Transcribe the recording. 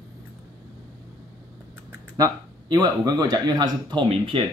那因为我跟各位讲，因为它是透明片。